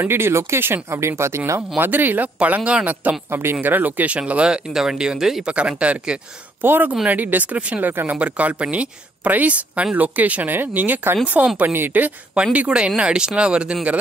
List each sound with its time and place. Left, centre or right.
0.0 s speech: right
1.8 s speech: right
3.3 s speech: right
3.6 s speech: right; by 5.5 s centre
5.5 s speech: right
6.6 s speech: right
7.9 s speech: right
8.2 s speech: right
11.7 s speech: right
12.5 s speech: right